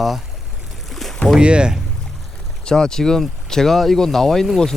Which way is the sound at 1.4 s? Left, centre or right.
Centre.